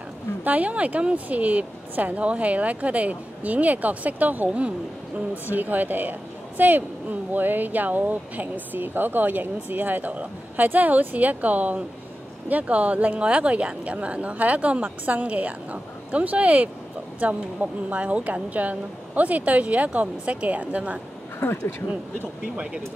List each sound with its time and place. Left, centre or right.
0.4 s speech: right
21.4 s speech: left